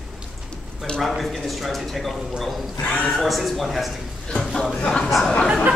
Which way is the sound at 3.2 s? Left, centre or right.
Centre.